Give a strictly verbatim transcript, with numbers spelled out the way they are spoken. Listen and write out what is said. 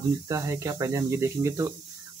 आधुनिकता है क्या, पहले हम ये देखेंगे। तो।